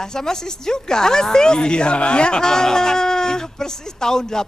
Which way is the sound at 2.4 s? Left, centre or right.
Left.